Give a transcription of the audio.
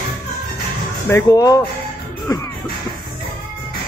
美国。